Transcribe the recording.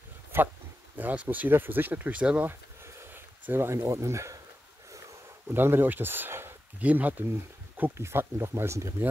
Fakten. Ja, das muss jeder für sich natürlich selber einordnen. Und dann, wenn ihr euch das gegeben habt, dann guckt die Fakten doch mal, es sind ja mehr.